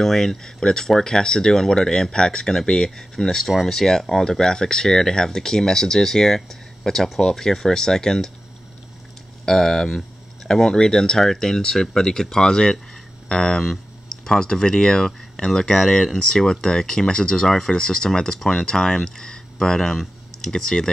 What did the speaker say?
Doing, what it's forecast to do, and what are the impacts going to be from the storm. You see all the graphics here. They have the key messages here, which I'll pull up here for a second. I won't read the entire thing, so but you could pause it, pause the video, and look at it and see what the key messages are for the system at this point in time. But you can see.